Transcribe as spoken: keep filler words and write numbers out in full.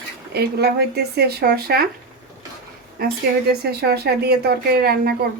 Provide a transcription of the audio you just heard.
এগুলা হইতেছে শসা। আজকে হইতেছে শসা দিয়ে তরকারি রান্না করব।